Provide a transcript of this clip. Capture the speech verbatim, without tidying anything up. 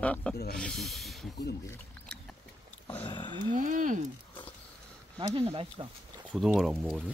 들어가 한번 좀 끓이면 돼. 음, 맛있네, 맛있어. 고등어를 안 먹었네?